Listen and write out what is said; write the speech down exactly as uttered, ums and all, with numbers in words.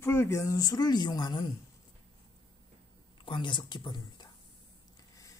변수를 이용하는 관계해석 기법입니다.